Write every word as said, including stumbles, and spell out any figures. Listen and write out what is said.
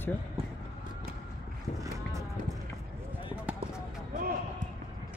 છે.